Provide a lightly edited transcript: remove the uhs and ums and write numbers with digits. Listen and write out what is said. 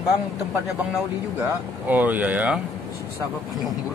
Bang, tempatnya Bang Nauli juga. Oh iya ya. Siapa Penyumbur.